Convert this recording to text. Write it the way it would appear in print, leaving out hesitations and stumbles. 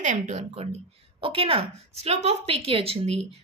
ఇది M2 అనుకోండి. ఓకేనా? Slope of PQ వచ్చింది.